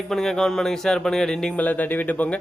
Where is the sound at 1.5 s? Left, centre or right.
Left.